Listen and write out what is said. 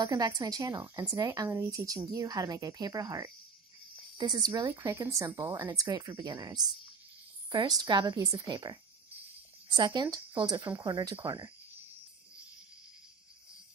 Welcome back to my channel, and today I'm going to be teaching you how to make a paper heart. This is really quick and simple, and it's great for beginners. First, grab a piece of paper. Second, fold it from corner to corner.